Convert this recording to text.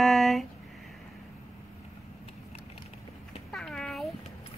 Bye.